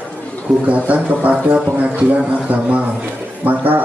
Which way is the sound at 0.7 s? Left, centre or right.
Right.